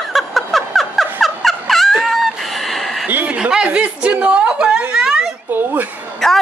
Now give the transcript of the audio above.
Ih, não É visto de novo, é? Fez o Paul.